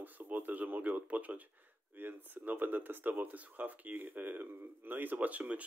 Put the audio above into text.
W sobotę, że mogę odpocząć, więc no będę testował te słuchawki. No i zobaczymy, czy